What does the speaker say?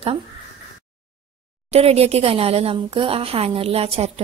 റെഡിയാക്കി കഴിഞ്ഞാൽ നമുക്ക് ആ ഹാങ്ങറിൽ ആ ചിരട്ട.